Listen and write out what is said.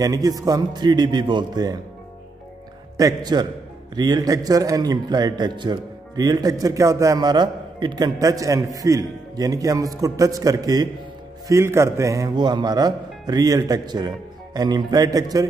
यानी कि इसको हम 3D भी बोलते हैं। Texture, real texture and implied texture. Real texture क्या होता है हमारा? It can touch and feel, यानी कि हम उसको टच करके फील करते हैं, वो हमारा रियल टेक्सचर है। And implied texture,